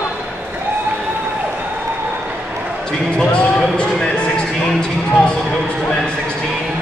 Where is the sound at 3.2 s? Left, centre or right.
Centre.